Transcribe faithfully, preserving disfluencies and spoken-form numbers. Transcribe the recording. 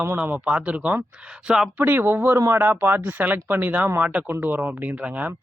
நம்ம பார்த்துருக்கோம். ஸோ அப்படி ஒவ்வொரு மாடாக பார்த்து செலக்ட் பண்ணி தான் மாட்டை கொண்டு வரோம் அப்படின்றாங்க.